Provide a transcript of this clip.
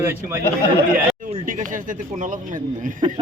अशी माझी विनंती आहे. उलटी कशी असते ते कोणालाच माहित नाही.